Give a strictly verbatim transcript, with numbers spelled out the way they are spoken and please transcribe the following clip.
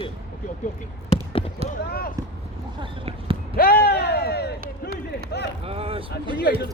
오케이 오케이 오케이. 예! 아, 저기가.